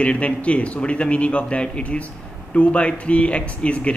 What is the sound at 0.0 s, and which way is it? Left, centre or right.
Speech, left.